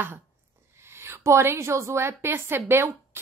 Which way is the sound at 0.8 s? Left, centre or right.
Right.